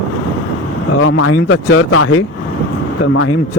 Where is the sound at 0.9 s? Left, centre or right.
Left.